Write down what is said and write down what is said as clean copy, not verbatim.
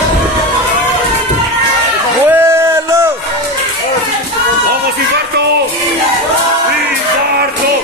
¡Vuelo! ¡Vamos, infarto! ¡Infarto!